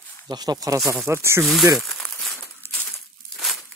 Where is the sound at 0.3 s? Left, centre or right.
Right.